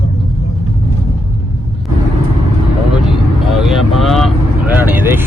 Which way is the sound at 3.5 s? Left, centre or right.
Centre.